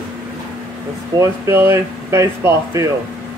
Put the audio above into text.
The sports building, baseball field.